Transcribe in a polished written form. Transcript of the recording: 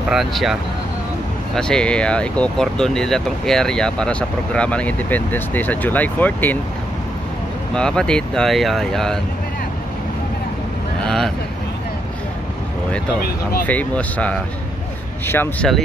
Pransya. Kasi iko-cordon nila tong area para sa programa ng Independence Day sa July 14. Mga kapatid, ay ayan. Ayan. So ito, ang famous Champs.